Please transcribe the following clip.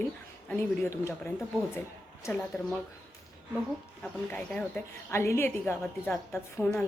आणि व्हिडिओ तुमच्यापर्यंत पोहोचेल. चला तर मग बघू आपण काय काय होतं आहे. आलेली आहे ती गावात, तिचा आत्ताच फोन आला.